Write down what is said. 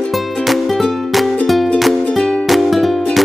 (no speech)